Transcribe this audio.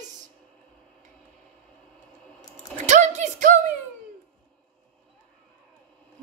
Tank is coming!